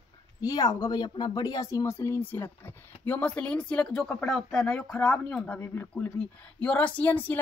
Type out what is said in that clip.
ये आओगा भाई अपना बढ़िया सी मसलिन सिल्क पे। यो मसलिन सिल्क जो कपड़ा होता है ना, यो खराब नहीं होता भाई बिल्कुल भी। यो रशियन सिल्क।